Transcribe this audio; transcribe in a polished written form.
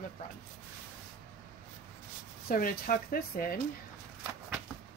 The front. So I'm going to tuck this in.